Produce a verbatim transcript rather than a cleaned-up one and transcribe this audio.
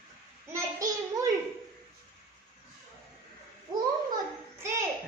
நொடிமுள், பூங்கொத்து.